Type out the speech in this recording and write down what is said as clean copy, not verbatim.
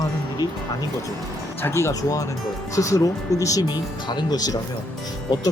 하는 일이 아닌 거죠. 자기가 좋아하는 것, 스스로 호기심이 가는 것이라면 어떻게